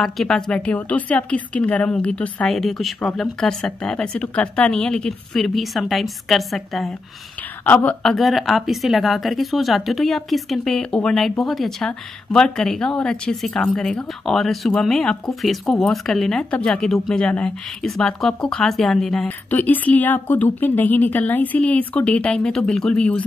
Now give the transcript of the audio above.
आग के पास बैठे हो तो उससे आपकी स्किन गर्म होगी, तो शायद ये कुछ प्रॉब्लम कर सकता है। वैसे तो करता नहीं है, लेकिन फिर भी समटाइम्स कर सकता है। अब अगर आप इसे लगा करके सो जाते हो तो ये आपकी स्किन पे ओवरनाइट बहुत ही अच्छा वर्क करेगा और अच्छे से काम करेगा। और सुबह में आपको फेस को वॉश कर लेना है, तब जाके धूप में जाना है। इस बात को आपको खास ध्यान देना है। तो इसलिए आपको धूप में नहीं निकलना है, इसीलिए इसको डे टाइम में तो बिल्कुल भी यूज।